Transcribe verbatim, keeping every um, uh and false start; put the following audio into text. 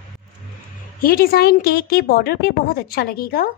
ये design cake के border पे बहुत अच्छा लगेगा।